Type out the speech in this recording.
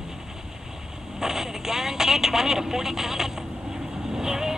At a guaranteed 20 to 40 pounds.